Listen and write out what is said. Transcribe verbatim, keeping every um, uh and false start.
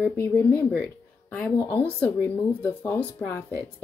Be remembered. I will also remove the false prophets.